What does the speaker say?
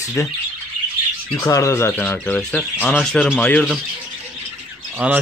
De yukarıda zaten arkadaşlar. Anaçlarımı ayırdım.